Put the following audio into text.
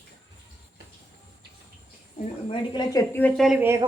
മേടിക്കല ചെത്തി വെച്ചാൽ വേഗം.